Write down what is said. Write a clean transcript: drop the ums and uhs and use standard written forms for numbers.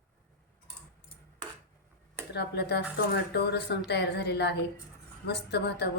तर आपलं आता टोमॅटो रसम तयार झालेला आहे. मस्त भातावर.